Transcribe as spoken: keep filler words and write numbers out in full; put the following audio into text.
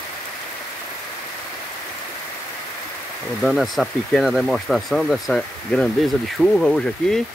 Vou dando essa pequena demonstração dessa grandeza de chuva hoje aqui.